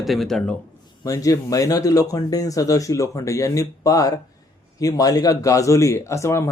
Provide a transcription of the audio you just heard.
मित्रांनो, म्हणजे मैनावती लोखंडे आणि सदाशिव लोखंडे यांनी पार ही मालिका गाजवली असं मला.